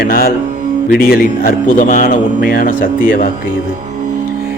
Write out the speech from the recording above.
நாள் விடியலின் அற்புதமான உண்மையான சத்திய வாக்கு இது.